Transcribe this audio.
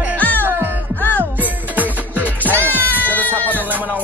Oh, oh. Hey, to the top of the lemon.